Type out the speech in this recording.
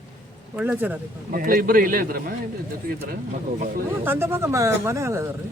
ಒಳ್ಳೆ ಜನ ರೀ. ಮಕ್ಕಳು ಇಬ್ಬರು ಇಲ್ಲೇ ಇದ್ರಮ್ಮ, ಇಲ್ಲಿ ಜೊತೆಗಿದ್ರ ಮಕ್ಕಳು? ತಂದೆ ಮಗ ಮನೆ ಅದ ರೀ.